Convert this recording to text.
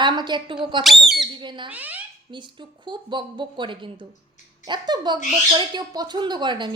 আমাকে একটুকু কথা বলতে দিবে না। মিষ্টু খুব বকবক করে, কিন্তু এত বকবক করে কেউ পছন্দ করে না।